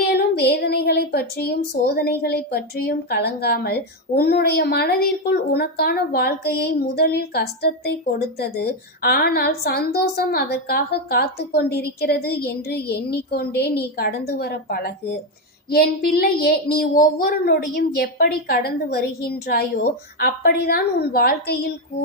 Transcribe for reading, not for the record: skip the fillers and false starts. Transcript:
மேலும் வேதனைகளை பற்றியும் சோதனைகளை பற்றியும் கலங்காமல் உன்னுடைய மனதிற்குள் உனக்கான வாழ்க்கையை முதலில் கஷ்டத்தை கொடுத்தது, ஆனால் சந்தோஷம் அதற்காக காத்து கொண்டிருக்கிறது என்று எண்ணிக்கொண்டே நீ கடந்து வர பழகு. என் பிள்ளையே, நீ ஒவ்வொரு நொடியும் எப்படி கடந்து வருகின்றாயோ அப்படிதான் உன் வாழ்க்கையில்.